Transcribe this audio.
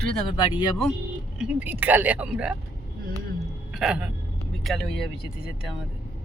তারপর বাড়ি যাবো বিকালে আমরা। বিকালে হয়ে যাবে যেতে যেতে আমাদের।